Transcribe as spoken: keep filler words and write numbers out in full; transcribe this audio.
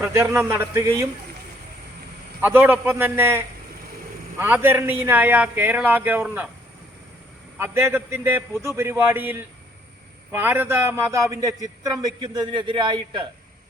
പ്രചരണം നടത്തുകയും അതോടൊപ്പം തന്നെ ആദരണീയനായ കേരള ഗവർണർ അദ്ദേഹത്തിന്റെ പൊതുപരിപാടിയിൽ ഭാരത മാതാവിന്റെ ചിത്രം വയ്ക്കുന്നതിനെതിരായിട്ട്.